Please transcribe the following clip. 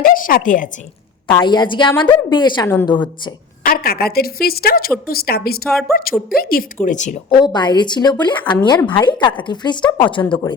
সাথে আছে, তাই আজকে আমাদের বেশ আনন্দ হচ্ছে। আর কাকাদের ফ্রিজটাও ছোট্ট স্টাবলিশড হওয়ার পর ছোট্টই গিফট করেছিল। ও বাইরে ছিল বলে আমি আর ভাই কাকাকে ফ্রিজটা পছন্দ করে।